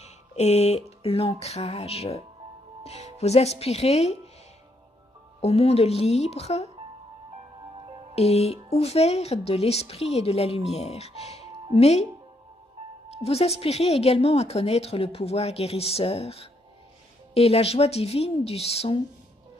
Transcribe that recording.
Et l'ancrage. Vous aspirez au monde libre et ouvert de l'esprit et de la lumière, mais vous aspirez également à connaître le pouvoir guérisseur et la joie divine du son.